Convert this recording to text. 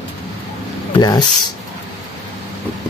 Plus.